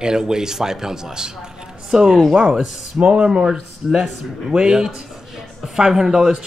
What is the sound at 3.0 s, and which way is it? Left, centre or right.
Speech, right.